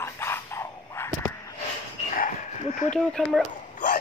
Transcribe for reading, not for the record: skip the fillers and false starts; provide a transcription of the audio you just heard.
What camera?